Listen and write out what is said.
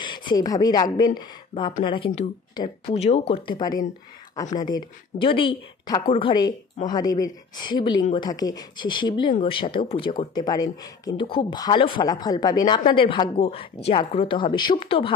সেইভাবেই রাখবেন। বা আপনারা কিন্তু এটার পুজোও করতে পারেন। আপনাদের যদি ঠাকুর ঘরে মহাদেবের শিবলিঙ্গ থাকে, সেই শিবলিঙ্গর সাথেও পুজো করতে পারেন, কিন্তু খুব ভালো ফলাফল পাবেন। আপনাদের ভাগ্য জাগ্রত হবে, সুপ্ত।